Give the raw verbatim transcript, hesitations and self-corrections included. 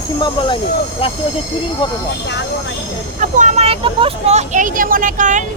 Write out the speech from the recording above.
মামলা লাইনে লাস্টে হয়েছে চুরির ঘটনা। আপু, আমার একটা প্রশ্ন, এই যে মনে করেন।